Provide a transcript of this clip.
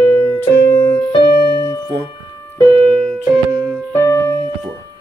1, 2, 3, 4. 1, 2, 3, 4.